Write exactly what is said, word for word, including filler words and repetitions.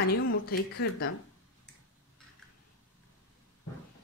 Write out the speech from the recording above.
Yumurtayı kırdım.